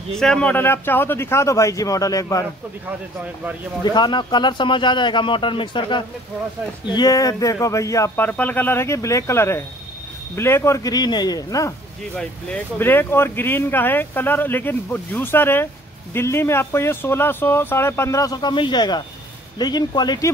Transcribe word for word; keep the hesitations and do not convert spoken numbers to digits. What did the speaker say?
Same model है, आप चाहो तो दिखा दो भाई जी मॉडल एक बार। आपको दिखा देता हूँ एक बार ये मॉडल दिखाना, कलर समझ आ जाएगा मोटर मिक्सर का। थोड़ा सा ये देखो भैया, पर्पल कलर है कि ब्लैक कलर है? ब्लैक और ग्रीन है ये ना? जी भाई, ब्लैक और ब्लैक और ग्रीन का है कलर, लेकिन जूसर है। दिल्ली में आपको ये सोलह सौ साढ़े पंद्रह सौ का मिल जाएगा, लेकिन क्वालिटी।